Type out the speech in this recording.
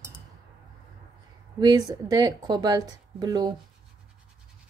with the cobalt blue.